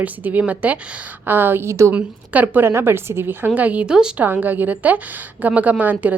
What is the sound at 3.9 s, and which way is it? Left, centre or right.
Speech, centre.